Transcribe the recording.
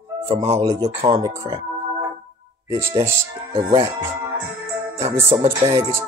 From all of your karmic crap. Bitch, that's a wrap. That was so much baggage.